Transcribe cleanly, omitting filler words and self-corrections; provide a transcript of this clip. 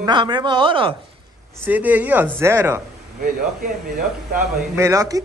Na mesma hora, ó. CDI, ó, zero, ó. Melhor que tava ainda. Melhor que